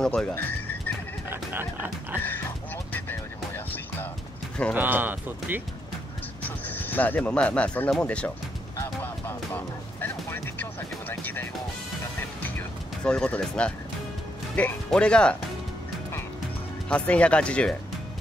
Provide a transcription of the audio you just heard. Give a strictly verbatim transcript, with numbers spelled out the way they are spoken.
の声が。思ってたよりも安いな。ああ、そっち。まあでもまあまあそんなもんでしょう。あ、まあまあまあ。あ、でもこれで京さんにうなぎ代を出せるっていう。そういうことですな。で、俺がはっせんひゃくはちじゅうえん。